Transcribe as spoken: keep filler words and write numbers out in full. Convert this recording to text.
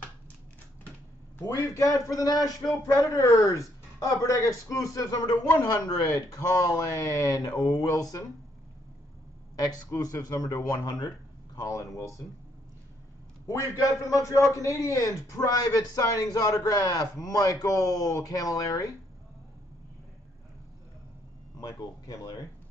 We've got for the Nashville Predators, Upper Deck exclusives number to one hundred, Colin Wilson. Exclusives number to one hundred, Colin Wilson. We've got for the Montreal Canadiens, private signings autograph, Michael Cammalleri. Michael Cammalleri.